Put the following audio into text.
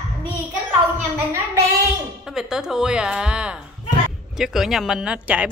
Vì cái lầu nhà mình nó đen. Nó bị tối thui à. Trước cửa nhà mình nó chảy.